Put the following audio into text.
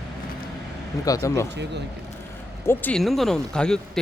그러니까 뭐 제거 꼭지 있는 거는 가격대.